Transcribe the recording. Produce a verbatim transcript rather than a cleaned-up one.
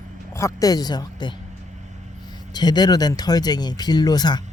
확대해주세요, 확대. 제대로 된 털쟁이 빌로사.